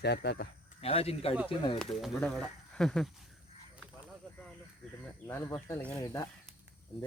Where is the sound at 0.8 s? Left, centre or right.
Left.